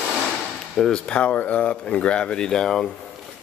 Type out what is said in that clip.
There's power up and gravity down.